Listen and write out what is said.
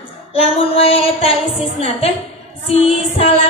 Lamun wae eta isisna teh si.